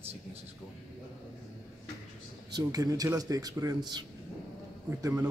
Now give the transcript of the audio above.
Sickness is gone. So can you tell us the experience with the man of